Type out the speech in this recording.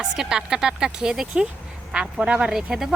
আজকে টাটকা টাটকা খেয়ে দেখি, তারপরে আবার রেখে দেবো।